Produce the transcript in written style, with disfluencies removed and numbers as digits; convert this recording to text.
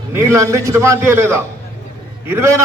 నీళ్లు అందించడమా అందియలేదా? 24.